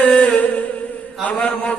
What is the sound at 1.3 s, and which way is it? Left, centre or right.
Mantra, left.